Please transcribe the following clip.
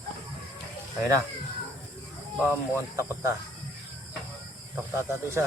Ayun na. Ba, mukhang takot ah. Takot ata ito isa.